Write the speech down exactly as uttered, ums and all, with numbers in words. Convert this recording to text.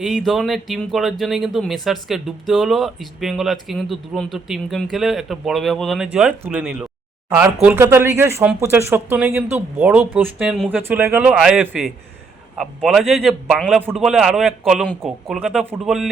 এই ধরনের টিম করার জন্য কিন্তু মেসার্সকে ডুবতে হলো। ইস্টবেঙ্গল আজকে কিন্তু দুরন্ত টিম গেম খেলে একটা বড় ব্যবধানে জয় তুলে নিল। আর কলকাতা লিগের সম্প্রচার সত্ত্ব নিয়ে কিন্তু বড় প্রশ্নের মুখে চলে গেল আইএফএ। বলা যায় যে বাংলা ফুটবলে আরও এক কলঙ্ক কলকাতা ফুটবল।